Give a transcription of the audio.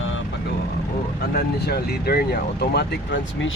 Pag o, tanan ni siya leader niya, automatic transmission.